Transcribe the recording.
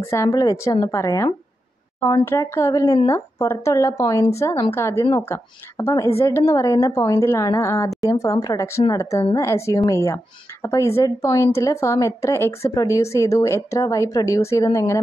Example വെച്ച് ഒന്ന് പറയാം. കോൺട്രാക്ട് കർവിൽ നിന്ന് പുറത്തുള്ള പോയിൻറ്റ്സ് നമുക്ക് ആദ്യം നോക്കാം. അപ്പം ഇസഡ് എന്ന് പറയുന്ന പോയിന്റിലാണ് ആദ്യം ഫേം പ്രൊഡക്ഷൻ നടത്തുന്നതെന്ന് അസ്യൂം ചെയ്യാം. അപ്പോൾ ഇസഡ് പോയിന്റിൽ ഫേം എത്ര എക്സ് പ്രൊഡ്യൂസ് ചെയ്തു, എത്ര വൈ പ്രൊഡ്യൂസ് ചെയ്തെന്ന് എങ്ങനെ